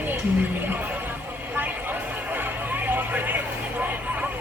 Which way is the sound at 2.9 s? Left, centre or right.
Right.